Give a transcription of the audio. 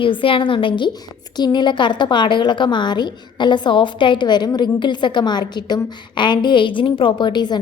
Use ചെയ്യുകയാണെന്നുണ്ടെങ്കിൽ സ്കിന്നിലെ കറുത്ത പാടുകളൊക്കെ മാറി നല്ല സോഫ്റ്റായിട്ട് വരും, റിങ്കിൾസൊക്കെ മാറിക്കിട്ടും, anti ageing properties.